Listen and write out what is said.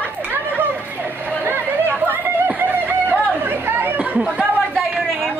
Pagkawag tayo ng.